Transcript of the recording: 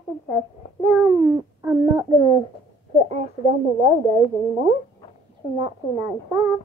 So now I'm not going to put acid on the logos anymore. It's from 1995.